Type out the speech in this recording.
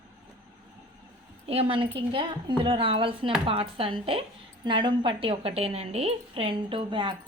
ఇక మనకి ఇంకా ఇందులో రావాల్సిన పార్ట్స్ అంటే నడుం పట్టి ఒకటేనండి, ఫ్రంట్ బ్యాక్.